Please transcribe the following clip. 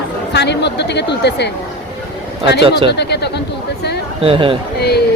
পানির মধ্য থেকে তুলতেছে। পানির মধ্য থেকে তখন তুলতেছে। হ্যাঁ হ্যাঁ। এই।